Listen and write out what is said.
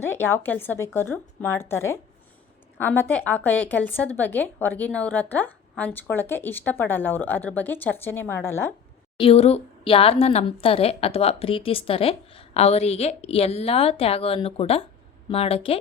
ಅಂದರೆ ಯಾವ ಕೆಲಸ ಬೇಕಾದರೂ ಮಾಡ್ತಾರೆ. ಮತ್ತು ಆ ಕೆಲಸದ ಬಗ್ಗೆ ಹೊರಗಿನವ್ರ ಹತ್ರ ಹಂಚ್ಕೊಳ್ಳೋಕ್ಕೆ ಇಷ್ಟಪಡಲ್ಲ ಅವರು, ಅದ್ರ ಬಗ್ಗೆ ಚರ್ಚೆನೇ ಮಾಡಲ್ಲ. ಇವರು ಯಾರನ್ನ ನಂಬ್ತಾರೆ ಅಥವಾ ಪ್ರೀತಿಸ್ತಾರೆ ಅವರಿಗೆ ಎಲ್ಲ ತ್ಯಾಗವನ್ನು ಕೂಡ ಮಾಡೋಕ್ಕೆ.